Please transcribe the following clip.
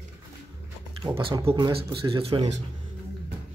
Vou passar um pouco nessa para vocês verem a diferença.